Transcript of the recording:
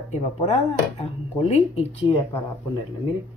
Evaporada, ajonjolí y chía para ponerle, miren.